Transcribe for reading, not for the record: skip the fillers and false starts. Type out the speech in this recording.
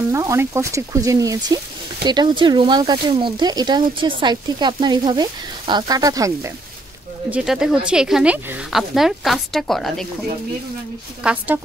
না, অনেক কষ্টে খুঁজে নিয়েছি। তো এটা হচ্ছে রুমাল কাটের মধ্যে, এটা হচ্ছে সাইড থেকে আপনার এভাবে কাটা থাকবে, যেটাতে হচ্ছে এখানে আপনার কাজটা করা, দেখুন কাজটা।